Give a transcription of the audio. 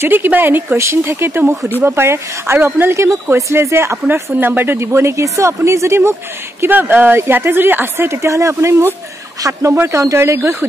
যদি কিবা any question থাকে তো মোক সুধিব পাৰে। আৰু আপোনালোকে মোক কৈছিলে যে আপোনাৰ ফোন নাম্বাৰটো দিব নেকি? চ' আপুনি যদি মোক কিবা ইয়াতে যদি আছে, তেতিয়াহ'লে আপুনি মোক 7 নম্বৰ কাউণ্টাৰলৈ গৈ।